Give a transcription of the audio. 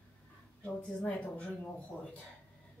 Желтизна это уже не уходит.